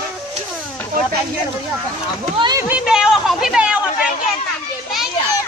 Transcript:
เฮ้ยพี่เบลอะของพี่เบลอะแป้งเย็นอะแป้งเย็น.